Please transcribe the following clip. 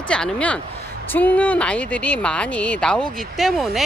하지 않으면 죽는 아이들이 많이 나오기 때문에.